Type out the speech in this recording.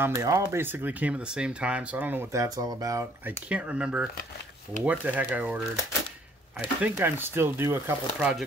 They all basically came at the same time, so I don't know what that's all about. I can't remember what the heck I ordered. I think I'm still due a couple Project.